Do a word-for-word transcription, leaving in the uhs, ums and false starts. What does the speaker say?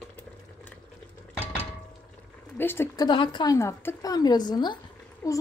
beş dakika daha kaynattık. Ben birazını uzun